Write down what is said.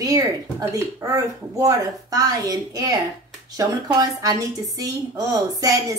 Spirit of the earth, water, fire, and air. Show me the cards I need to see. Oh, sadness.